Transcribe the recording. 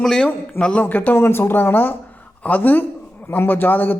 உங்களையும் நல்ல கெட்டவங்கன்னு சொல்கிறாங்கன்னா அது நம்ம ஜாதகத்தை.